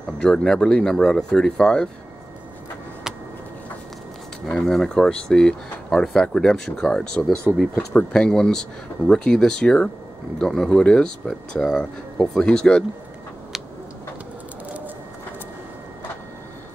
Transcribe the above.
Of Jordan Eberle, number out of 35. And then, of course, the Artifact Redemption card. So this will be Pittsburgh Penguins rookie this year. Don't know who it is, but hopefully he's good.